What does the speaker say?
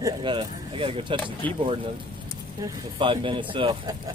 I gotta go touch the keyboard in 5 minutes, so.